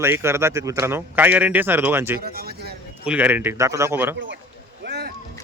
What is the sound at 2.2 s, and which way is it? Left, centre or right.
Speech, right.